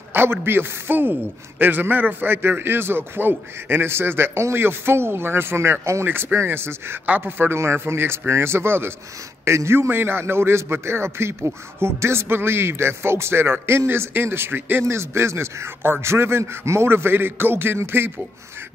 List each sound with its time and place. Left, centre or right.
0.1 s a man's voice: right
6.0 s a man's voice: right